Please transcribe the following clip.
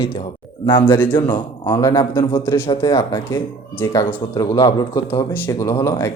নিতে হবে। নামজারির জন্য অনলাইন আবেদনপত্রের সাথে আপনাকে যে কাগজপত্রগুলো আপলোড করতে হবে সেগুলো হলো: 1।